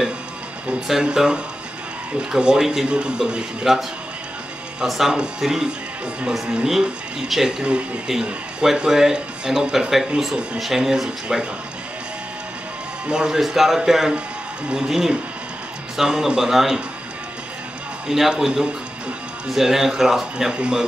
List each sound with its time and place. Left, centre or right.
1.1 s a man's voice: centre
4.8 s a man's voice: centre
13.1 s a man's voice: centre
18.0 s a man's voice: centre